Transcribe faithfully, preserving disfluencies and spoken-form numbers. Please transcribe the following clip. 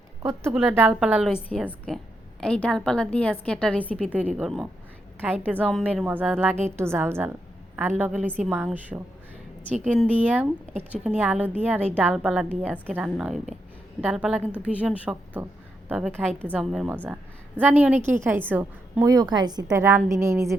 কতগুলো ডালপালা লইছি আজকে, এই ডালপালা দিয়ে আজকে একটা রেসিপি তৈরি করবো। খাইতে জম্মের মজা লাগে, একটু ঝাল ঝাল। আর লগে লইছি মাংস, চিকেন দিয়ে একটুখানি আলু দিয়ে আর এই ডালপালা দিয়ে আজকে রান্না হইবে। ডালপালা কিন্তু ভীষণ শক্ত, তবে খাইতে জম্মের মজা। জানি অনেকেই খাইছো, মুইও খাইছি, তাই রান্ধিনেই নিজে।